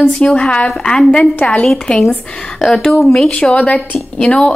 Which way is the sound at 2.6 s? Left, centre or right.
Centre.